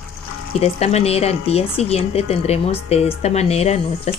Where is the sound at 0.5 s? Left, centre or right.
Left.